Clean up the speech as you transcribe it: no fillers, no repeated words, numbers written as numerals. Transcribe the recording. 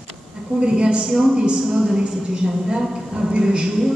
La congrégation des Sœurs de l'Institut Jeanne d'Arc a vu le jour.